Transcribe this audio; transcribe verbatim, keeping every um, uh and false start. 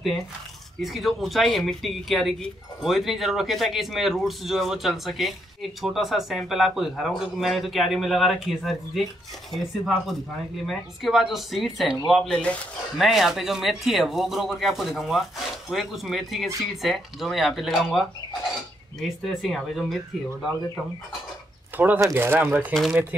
हैं। इसकी जो ऊंचाई है मिट्टी की क्यारी की वो इतनी जरूर रखे ताकि इसमें रूट्स जो है वो चल सके। एक छोटा सा सैंपल आपको दिखा रहा हूँ क्योंकि मैंने तो क्यारी में लगा रखी है सारी चीजें, ये सिर्फ आपको दिखाने के लिए मैं। उसके बाद जो सीड्स हैं वो आप ले लें। मैं यहाँ पे जो मेथी है वो ग्रो करके आपको दिखाऊंगा। तो ये कुछ मेथी के सीड्स है जो मैं यहाँ पे लगाऊंगा। मैं इस तरह से यहाँ पे जो मेथी है वो डाल देता हूँ। थोड़ा सा गहरा हम रखेंगे मेथी।